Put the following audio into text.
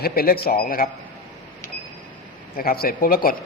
ให้เป็นเลข2นะครับ เสร็จปุ๊บแล้วกด